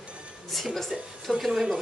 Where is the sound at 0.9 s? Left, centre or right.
Right.